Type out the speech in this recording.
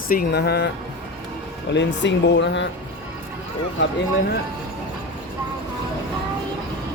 ซิ่งนะฮะ เลนซิ่งโบนะฮะ โอ้ขับเองเลยฮะ